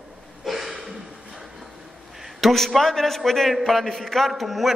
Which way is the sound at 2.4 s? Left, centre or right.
Centre.